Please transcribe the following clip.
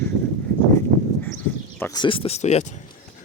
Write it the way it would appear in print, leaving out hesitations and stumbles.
Таксисти стоять.